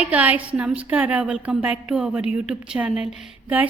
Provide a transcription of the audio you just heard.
Guys, ನಮಸ್ಕಾರ. Welcome back to our YouTube channel, guys.